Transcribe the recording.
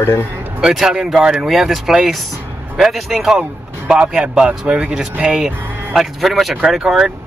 Italian Garden. We have this place, we have this thing called Bobcat Bucks where we can just pay, like it's pretty much a credit card.